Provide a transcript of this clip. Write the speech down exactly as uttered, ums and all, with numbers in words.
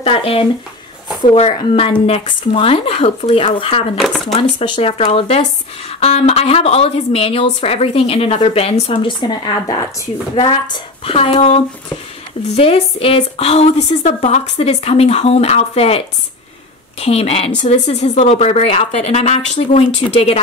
That in for my next one. Hopefully I will have a next one, especially after all of this. Um, I have all of his manuals for everything in another bin, so I'm just gonna add that to that pile. This is, oh, this is the box that is coming home outfit came in. So this is his little Burberry outfit, and I'm actually going to dig it